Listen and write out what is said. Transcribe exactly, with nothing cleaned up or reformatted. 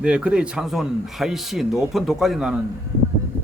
네, 그대의 찬송은 high C, 높은 도까지 나는.